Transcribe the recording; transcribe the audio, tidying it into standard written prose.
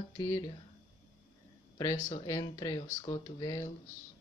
Matéria, preso entre os cotovelos.